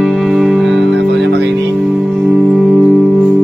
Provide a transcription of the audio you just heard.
Nah, levelnya pakai ini.